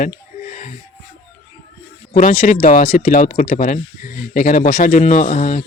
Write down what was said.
কোরআন শরীফ দেওয়া আছে, তিলাওয়াত করতে পারেন। এখানে বসার জন্য।